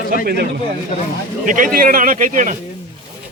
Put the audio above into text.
ಸ್ವಲ್ಪ ಹಿಂದೆ ಬಿಡು. ನೀ ಕೈ ತೆಗಿಯೋಣ ಅಣ್ಣ, ಕೈ ತೆಗಿಯೋಣ.